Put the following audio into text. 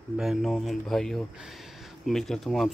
बहनों, भाइयों, उम्मीद करता हूँ आप।